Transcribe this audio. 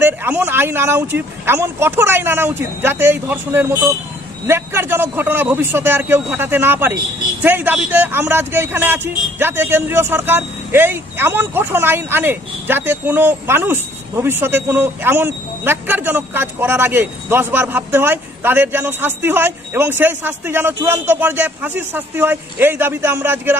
এমন আইন আনা উচিত, এমন কঠোর আইন আনা উচিত, যাতে এই ধর্ষণের মতো ন্যাক্কারজনক ঘটনা ভবিষ্যতে আর কেউ ঘটাতে না পারে। সেই দাবিতে আমরা আজকে এখানে আছি, যাতে কেন্দ্রীয় সরকার এই এমন কঠোর আইন আনে যাতে কোনো মানুষ ভবিষ্যতে কোনো এমন ন্যাক্কারজনক কাজ করার আগে 10 বার ভাবতে হয়, তাদের যেন শাস্তি হয় এবং সেই শাস্তি যেন চূড়ান্ত পর্যায়ে ফাঁসির শাস্তি হয়। এই দাবিতে আমরা আজকে।